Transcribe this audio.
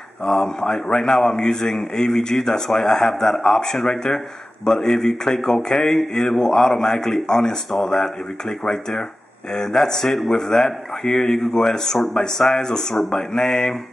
Right now I'm using AVG, that's why I have that option right there. But if you click OK, it will automatically uninstall that if you click right there. And that's it with that. Here you can go ahead and sort by size or sort by name.